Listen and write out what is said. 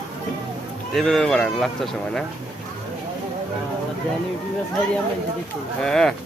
এইভাবে বানান লাচ্চার সময় না? হ্যাঁ।